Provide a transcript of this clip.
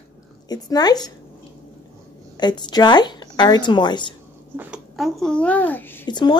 It's nice. It's dry or it's moist? It's moist. It's moist.